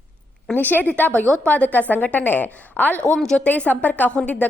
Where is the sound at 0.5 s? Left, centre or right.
Left.